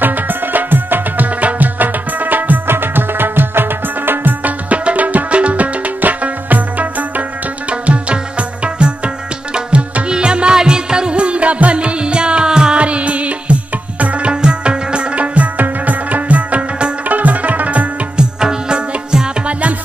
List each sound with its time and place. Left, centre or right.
0.0 s music: right
14.3 s tabla: centre
15.6 s music: right
18.1 s music: centre